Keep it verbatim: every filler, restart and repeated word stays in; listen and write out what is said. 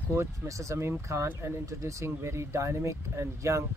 Coach Mister Samim Khan and introducing very dynamic and young.